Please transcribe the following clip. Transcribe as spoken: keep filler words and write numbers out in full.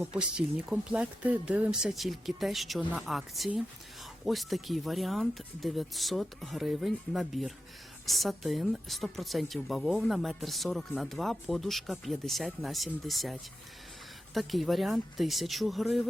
Постільні комплекти. Дивимося тільки те, що на акції. Ось такий варіант дев'ятсот гривень набір. Сатин, сто відсотків бавовна, метр сорок на два, подушка п'ятдесят на сімдесят. Такий варіант тисячу гривень.